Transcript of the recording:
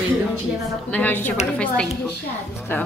Na real, a gente acordou faz tempo. Tá.